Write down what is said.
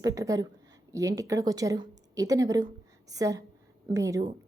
Inspector గారు ఏంటి ఇక్కడికి వచ్చారు? ఇతనెవరు? సార్ మీరు.